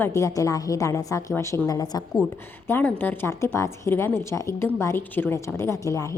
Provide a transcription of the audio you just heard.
वाटी घातलेला आहे दाण्याचा किंवा शेंगदाण्याचा कूट. त्यानंतर 4 ते 5 हिरव्या मिरच्या एकदम बारीक चिरून याच्यामध्ये घातलेल्या आहे.